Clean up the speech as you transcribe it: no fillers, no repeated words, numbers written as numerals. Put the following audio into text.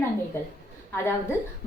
திருநங்கைகள், அதாவது.